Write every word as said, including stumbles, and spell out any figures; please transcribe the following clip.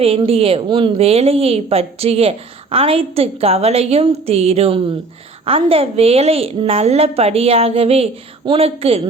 வேண்டிய உன் வேலையை பற்றிய அனைத்து கவலையும் தீரும். அந்த வேலை நல்லபடியாகவே உனக்கு.